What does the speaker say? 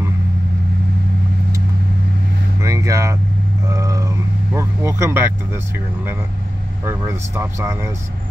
Then got, we'll come back to this here in a minute, right where the stop sign is.